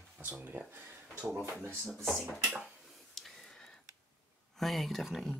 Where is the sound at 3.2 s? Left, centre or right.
Centre.